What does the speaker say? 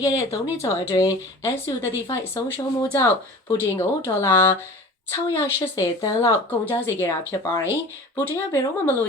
ခဲ့တဲ့3နှစ်ကျော်အတွင်း Su-35 ဆုံးရှုံးမှုကြောင့်ပူတင်ကိုဒေါ်လာ680သန်းလောက်ကုန်ကျစေခဲ့တာဖြစ်ပါတယ်။ပူတင်ကဘယ်တော့မှမလို